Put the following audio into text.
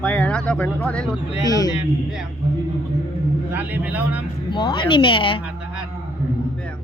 ไปนะเจ้าไปรอดได้รถ ที่ ร้านเรียนไปแล้วนะ หมอนี่แหม่ อาจจะอ่าน